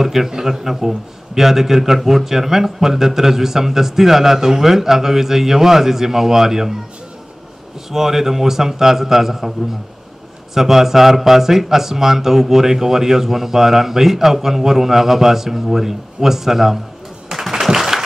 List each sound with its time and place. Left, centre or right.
0.0 s a man's voice: centre
7.9 s a man's voice: centre
10.5 s a man's voice: centre
17.3 s a sound: centre